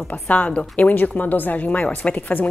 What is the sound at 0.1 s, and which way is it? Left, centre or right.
A woman's voice, left.